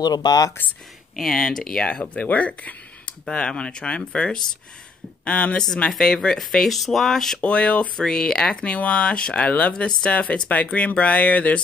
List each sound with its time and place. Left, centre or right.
0.6 s speech: left
1.1 s speech: centre
2.1 s speech: left
5.9 s speech: centre
7.4 s speech: left
7.9 s speech: centre; by 11.6 s left